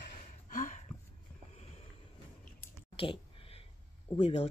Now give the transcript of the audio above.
Okay, we will.